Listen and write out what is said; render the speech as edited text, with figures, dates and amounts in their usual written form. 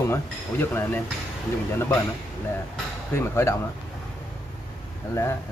Á, ổ giật này anh em dùng cho nó bền á, là khi mà khởi động á là.